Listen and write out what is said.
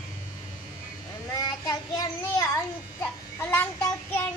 ម៉ាទៅគៀននេះអញឡើងទៅគៀន។